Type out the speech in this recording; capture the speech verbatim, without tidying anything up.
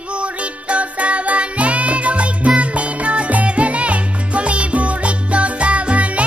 Burrito sabanero voy camino de Belén, con mi burrito sabanero.